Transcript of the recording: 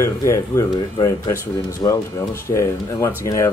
Yeah, we were very impressed with him as well, to be honest. Yeah, and once again, our